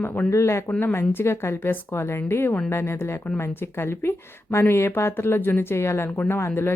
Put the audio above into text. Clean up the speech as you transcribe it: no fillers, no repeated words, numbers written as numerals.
ఉండలు లేకుండా మంచిగా కలిపేసుకోవాలండి. ఉండ అనేది లేకుండా మంచిగా కలిపి మనం ఏ పాత్రలో జున్ను చేయాలనుకున్నాం అందులో.